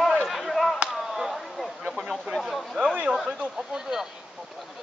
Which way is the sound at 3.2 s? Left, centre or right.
Right.